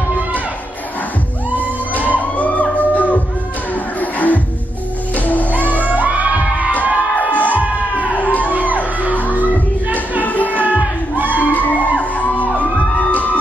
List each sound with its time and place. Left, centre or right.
2.1 s music: left
5.5 s music: right
6.7 s crowd: left
8.2 s music: left
8.5 s music: right
10.2 s music: left